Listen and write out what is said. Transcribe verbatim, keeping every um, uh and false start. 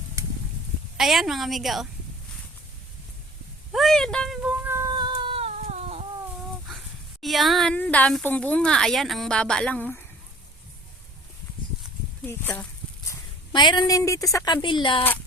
Ayan mga amiga, oh. Ay, ang dami bunga. Ayan, dami pong bunga. Ayan, ang baba lang, oh. Dito. Mayroon din dito sa kabila.